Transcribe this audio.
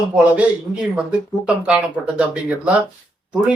போலவே இங்கேயும் வந்து கூட்டம் காணப்பட்டது அப்படிங்கிறதுல துளி.